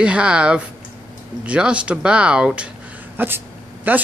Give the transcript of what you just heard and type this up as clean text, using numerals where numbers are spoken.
We have just about, that's